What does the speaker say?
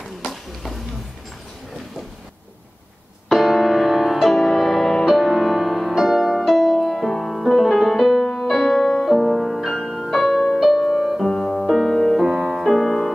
(no speech)